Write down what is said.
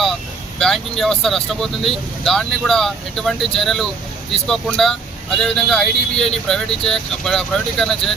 Banking వ్యవస్థ నష్టపోతుంది. దాన్ని కూడా ఎటువంటి చర్యలు తీసుకోకుండా, అదేవిధంగా ఐడిబిఐని ప్రైవేటీకరణ.